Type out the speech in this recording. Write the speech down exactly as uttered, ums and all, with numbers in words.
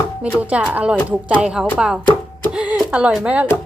ไม่รู้จะอร่อยถูกใจเขาเปล่า อร่อยไหม?